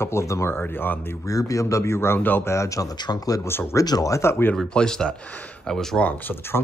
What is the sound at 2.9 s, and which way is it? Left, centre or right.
Speech, left.